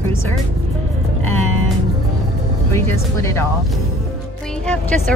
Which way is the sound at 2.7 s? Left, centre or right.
Centre.